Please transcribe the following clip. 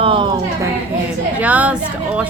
দেখেন, জাস্ট।